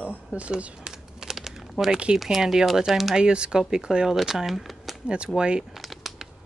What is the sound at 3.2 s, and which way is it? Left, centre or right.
Speech, centre.